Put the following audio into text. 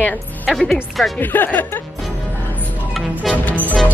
Everything's sparking joy.